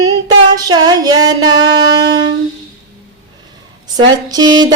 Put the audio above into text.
ಶಯನ. ಸಚ್ಚಿದ.